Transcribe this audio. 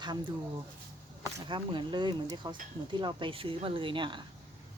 ทำดู นะคะ เหมือนเลยเหมือนที่เราไปซื้อมาเลยเนี่ย